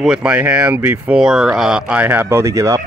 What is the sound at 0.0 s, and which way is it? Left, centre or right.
Speech, centre.